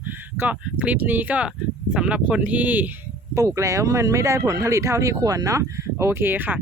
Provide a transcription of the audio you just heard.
ก็คลิปนี้ก็สำหรับคนที่ปลูกแล้วมันไม่ได้ผลผลิตเท่าที่ควรเนาะโอเคค่ะ